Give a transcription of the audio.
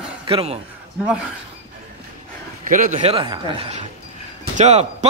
그러면. 그래도 해라. 자.